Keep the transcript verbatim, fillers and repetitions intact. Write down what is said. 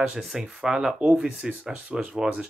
Sem fala, ouvem-se as suas vozes.